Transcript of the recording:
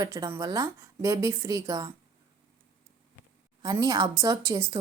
పెట్టడం వల్ల బేబీ ఫ్రీగా అన్నీ అబ్జర్వ్ చేస్తూ.